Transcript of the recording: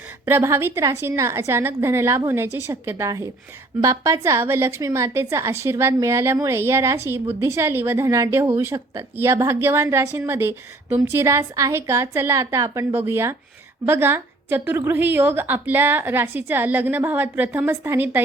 प्रभावित राशींना अचानक धनलाभ होण्याची शक्यता आहे. बाप्पाचा व लक्ष्मी मातेचा आशीर्वाद मिळाल्यामुळे या राशी बुद्धिशाली व धनाढ्य होऊ शकतात. या भाग्यवान राशींमध्ये तुमची रास आहे का? चला आता आपण बघूया. बघा, चतुर्गृही योग आपल्या राशीच्या लग्नभावात प्रथम स्थानी.